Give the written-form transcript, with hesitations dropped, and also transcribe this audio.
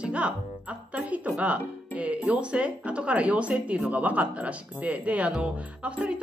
が会った人が、陽性、後から陽性っていうのが分かったらしくて、で、2人。